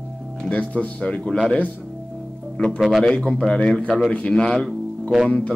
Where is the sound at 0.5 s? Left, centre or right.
Left.